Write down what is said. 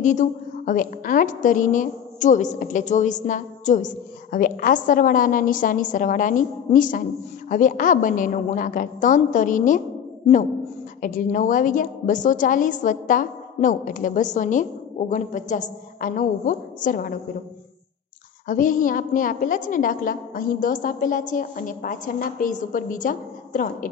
દીધું. હવે 8 તરીને 24 એટલે 24ના 24. હવે આ સરવાળાના નિશાની, સરવાળાની નિશાની. હવે આ બંનેનો ગુણાકાર 3 તરીને 9 એટલે 9 આવી ગયા. 240 વત્તા 9 એટલે 249. આનો ઊભો સરવાળો કર્યો. હવે અહીં આપને આપેલા છે ને દાખલા, અહીં 10 આપેલા છે અને પાછળના પેજ ઉપર બીજા 3.